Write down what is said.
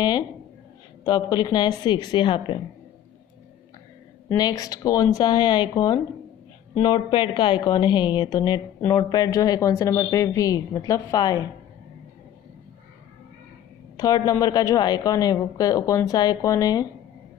है, तो आपको लिखना है 6 यहाँ पे। नेक्स्ट कौन सा है आइकॉन? नोटपैड का आइकॉन है ये, तो नोटपैड जो है कौन से नंबर पे? V, मतलब 5। थर्ड नंबर का जो आइकॉन है वो कौन सा आइकॉन है?